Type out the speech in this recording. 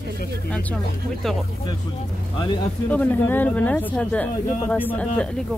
هانتوما 8 اورو. ومن هنا البنات هذا les bracelets، هاد les.